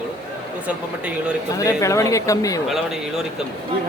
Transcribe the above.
ಇವು ಸ್ವಲ್ಪ ಮಟ್ಟಿಗೆ ಇಳುವರಿ ಕಮ್ಮಿ. ಅಂದ್ರೆ ಬೆಳವಣಿಗೆ ಕಮ್ಮಿ ಇವು. ಬೆಳವಣಿಗೆ ಇಳುವರಿ ಕಮ್ಮಿ.